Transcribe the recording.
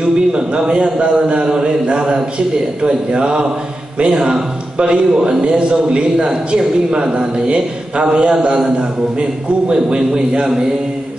ယူပြီးမှ ငါဘုရားသာသနာတော်နဲ့လာတာဖြစ်တဲ့အတွက်ကြောင့် မင်းဟာပရိကိုအ နည်းဆုံး၄လကျင့်ပြီးမှသာလျင် ငါဘုရားသာသနာကိုမင်းကူးခွင့်ဝင်ခွင့်ရမယ်။